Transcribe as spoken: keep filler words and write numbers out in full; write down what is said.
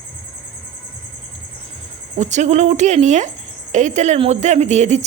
উচ্ছেগুলো উঠিয়ে নিয়ে এই তেলের মধ্যে আমি দিয়ে দিচ্ছি।